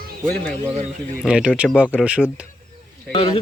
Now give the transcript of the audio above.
এটা হচ্ছে বকের ওষুধ।